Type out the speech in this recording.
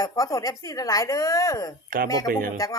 ขอโทษ FC หลายๆ เด้อ ครับ แม่ก็บ่เป็นหยัง บ่ฮู้จักว่า